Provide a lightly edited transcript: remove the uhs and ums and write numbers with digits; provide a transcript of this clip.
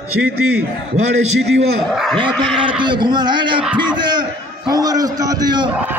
شيدي واڙي شيدي وا واه پنگراڙ تنهنجو گهمڻ اهڙي حفيظ ڪنور استاد جو.